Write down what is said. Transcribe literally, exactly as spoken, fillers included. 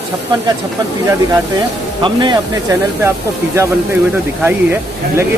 छप्पन का छप्पन पिज़्ज़ा दिखाते हैं। हमने अपने चैनल पे आपको पिज़्ज़ा बनते हुए तो दिखाई है, लेकिन।